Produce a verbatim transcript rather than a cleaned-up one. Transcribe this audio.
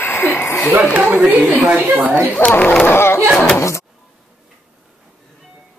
You got hit with a gay pride flag? Yeah.